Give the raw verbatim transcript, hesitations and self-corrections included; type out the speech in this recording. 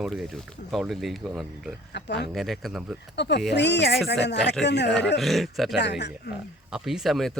അങ്ങോട്ട് കയറ്റി വിട്ടു. അപ്പോൾ അവൾ ലീക്ക് വന്നിട്ടുണ്ട്. അങ്ങനെയൊക്കെ നമ്മൾ അപ്പൊ ഫ്രീ ആയിട്ടങ്ങ് നടക്കുന്ന ഒരു സെറ്റായിട്ട് നിൽക്കുക. അപ്പോൾ ഈ സമയത്ത്.